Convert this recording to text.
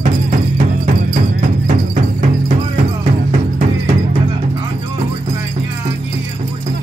Waterfall. Hey, how about Tonto Horseman? Yeah, giddy up, horse.